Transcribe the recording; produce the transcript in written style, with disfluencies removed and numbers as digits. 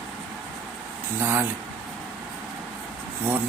4 1.